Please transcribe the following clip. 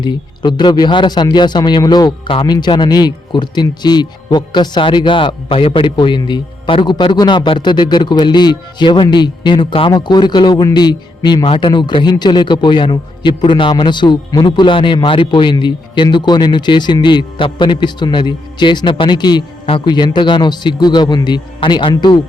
రుద్రవిహార సంధ్యా సమయంలో కామించానని గుర్తించి ఒక్కసారిగా భయపడిపోయింది. పరుగు పరుగున భర్త దగ్గరకు వెళ్ళి, ఏవండి, నేను కామ కోరికలో ఉండి మీ మాటను గ్రహించలేకపోయాను. ఇప్పుడు నా మనసు మునుపులానే మారిపోయింది. ఎందుకో నిన్ను చేసింది తప్పనిపిస్తున్నది. చేసిన పనికి నాకు ఎంతగానో సిగ్గుగా ఉంది అని అంటూ.